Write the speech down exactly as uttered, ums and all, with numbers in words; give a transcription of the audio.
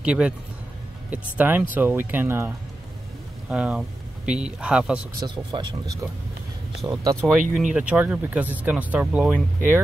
Give it its time so we can uh, uh, be have a successful flash on this car. So that's why you need a charger, because it's gonna start blowing air.